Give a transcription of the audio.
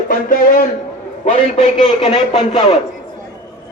55, वरील पैकी एक नाही 55.